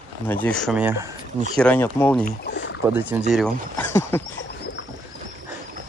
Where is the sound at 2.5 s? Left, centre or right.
Left.